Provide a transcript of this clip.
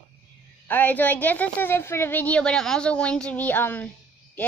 Alright, so I guess this is it for the video, but I'm also going to be